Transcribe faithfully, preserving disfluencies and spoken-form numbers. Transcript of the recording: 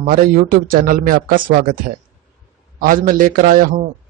हमारे YouTube channel में आपका स्वागत है। आज मैं लेकर आया हूं।